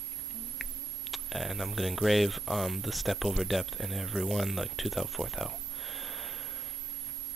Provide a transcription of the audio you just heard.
And I'm going to engrave the step over depth in every one, like 2 thou, 4 thou.